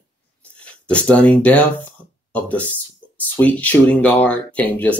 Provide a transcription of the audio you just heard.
The stunning death of the sweet shooting guard came just